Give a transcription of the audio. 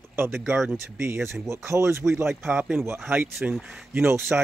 Of the garden to be, as in what colors we like popping, what heights and, you know, size.